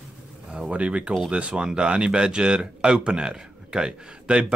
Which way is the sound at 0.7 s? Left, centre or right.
Right.